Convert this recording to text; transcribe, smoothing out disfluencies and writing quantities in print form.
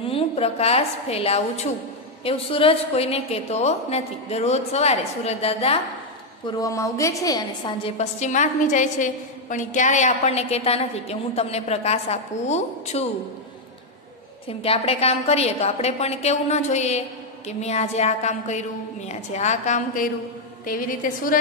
હું પ્રકાશ ફેલાવું છું, એવું સૂરજ કોઈને કહેતો નથી. દરરોજ સવારે સૂરજ દાદા પૂર્વમાં ઉગે છે અને સાંજે પશ્ચિમમાં આથમી જાય છે, પણ એ ક્યારેય આપણને કહેતા નથી કે હું તમને પ્રકાશ આપું છું. જેમ કે આપણે કામ કરીએ તો આપણે પણ કહેવું ન જોઈએ કે મેં આજે આ કામ કર્યું, મેં આજે આ કામ કર્યું. તેવી રીતે સૂરજ.